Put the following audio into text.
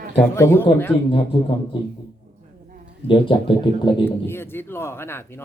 ครับก็พูดความจริงครับพูดความจริง เดี๋ยวจับไปเป็นประเด็นอีก เฮียจิตหล่อขนาดพี่น้อง